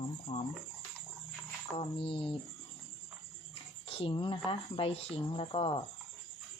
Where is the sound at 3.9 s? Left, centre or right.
Left.